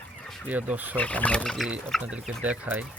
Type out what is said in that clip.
প্রিয় দর্শক, আমরা যদি আপনাদেরকে দেখাই।